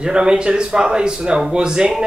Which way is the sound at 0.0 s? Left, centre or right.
Centre.